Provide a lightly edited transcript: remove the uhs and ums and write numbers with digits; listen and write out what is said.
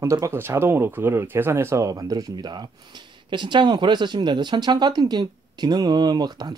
콘드로박스 자동으로 그거를 계산해서 만들어줍니다. 천창은 고려해서 쓰시면 되는데, 천창 같은 기능은 뭐